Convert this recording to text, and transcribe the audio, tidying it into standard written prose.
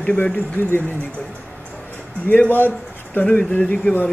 Antibiotics भी देने नहीं पड़ी। ये बात तनु विद्रेदी के बारे।